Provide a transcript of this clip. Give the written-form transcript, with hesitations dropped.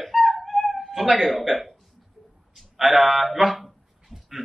சொன்னா கேட்கணும். உட்கார். ஆயிரா, இங்க வா.